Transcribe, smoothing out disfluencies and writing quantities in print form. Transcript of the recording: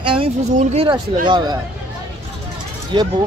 एवं फजूल की रश लगा हुआ है। ये।